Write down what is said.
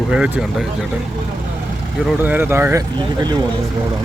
ഗുഹ വെച്ച് കണ്ടേ ചേട്ടൻ. ഈ റോഡ് നേരെ താഴെ ഇല്ലിക്കല്ല് പോകുന്ന റോഡാണ്.